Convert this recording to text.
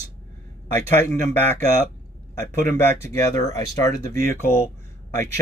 I tightened them back up. I put them back together. I started the vehicle. I checked.